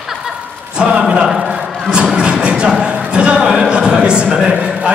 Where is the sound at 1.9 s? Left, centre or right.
Right.